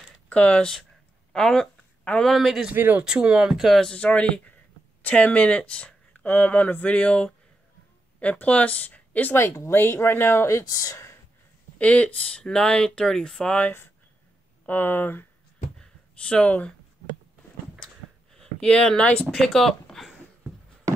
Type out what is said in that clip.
Cause I don't want to make this video too long because it's already 10 minutes on the video, and plus it's like late right now. It's 9:35. So yeah, nice pickup.